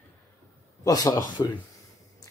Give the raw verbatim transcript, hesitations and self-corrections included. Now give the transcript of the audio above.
Wasser auffüllen.